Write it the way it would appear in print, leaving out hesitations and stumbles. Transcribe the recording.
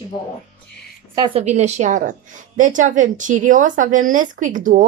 Vouă. Stați să vi le și arăt. Deci avem Cheerios, avem Nesquik Duo.